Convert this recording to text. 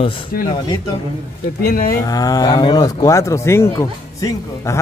Rabanito. Pepino ahí. Ah, unos 4, 5. 5. Ajá.